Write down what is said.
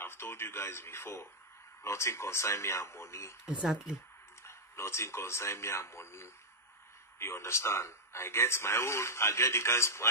I've told you guys before, nothing concern me and money. Exactly. Nothing concern me and money. You understand? I get my own. I get the kind.